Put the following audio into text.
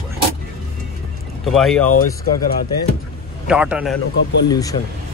तो भाई आओ इसका कराते हैं टाटा नैनो का पॉल्यूशन।